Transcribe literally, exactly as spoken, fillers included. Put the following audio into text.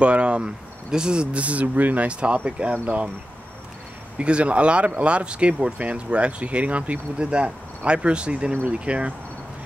But um, this is this is a really nice topic, and um, because a lot of a lot of skateboard fans were actually hating on people who did that. I personally didn't really care.